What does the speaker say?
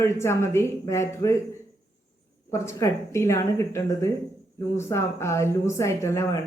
ഒഴിച്ചാൽ മതി. ബാറ്റർ കുറച്ച് കട്ടിയിലാണ് കിട്ടേണ്ടത്, ലൂസായിട്ടല്ല വേണ്ടത്.